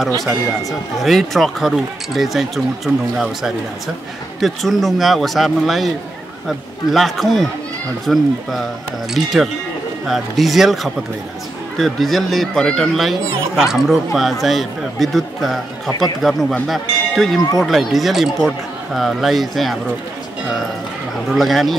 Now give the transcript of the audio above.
ओसारिरहेछ, धेरै ट्रकहरूले चाहिँ चुनढुङ्गा ओसारिरहेछ। त्यो चुनढुङ्गा ओसार्नलाई लाखौँ जुन लिटर डिजेल खपत भइरहेछ। त्यो डिजेलले पर्यटनलाई र हाम्रो चाहिँ विद्युत खपत गर्नुभन्दा त्यो इम्पोर्टलाई, डिजेल इम्पोर्टलाई चाहिँ हाम्रो लगानी।